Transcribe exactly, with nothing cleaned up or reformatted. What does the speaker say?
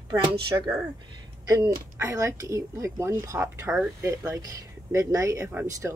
Brown sugar. And I like to eat like one Pop-Tart at like midnight if I'm still